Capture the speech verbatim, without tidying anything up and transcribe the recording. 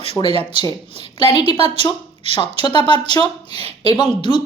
সরে যাচ্ছে। ক্ল্যারিটি পাচ্ছ, স্বচ্ছতা পাচ্ছ এবং দ্রুত।